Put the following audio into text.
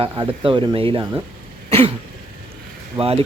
അടുത്ത ഒരു മെയിലാണ്. വാലി.